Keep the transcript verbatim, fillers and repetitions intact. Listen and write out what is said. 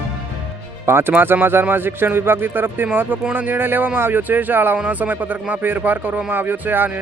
પાંચમા સમાચારમાં શિક્ષણ વિભાગની તરફથી મહત્વપૂર્ણ નિર્ણય લેવામાં આવ્યો છે. શાળાઓના સમયપત્રકમાં ફેરફાર કરવામાં આવ્યો છે. આ.